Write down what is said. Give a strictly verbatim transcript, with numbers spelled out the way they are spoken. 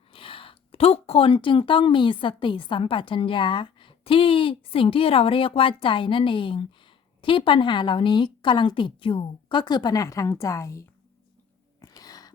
ทุกคนจึงต้องมีสติสัมปชัญญะที่สิ่งที่เราเรียกว่าใจนั่นเอง ที่ปัญหาเหล่านี้กำลังติดอยู่ก็คือปัญหาทางใจ